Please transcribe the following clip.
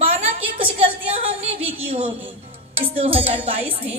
माना कि कुछ गलतियां हमने भी की होगी इस 2022 में।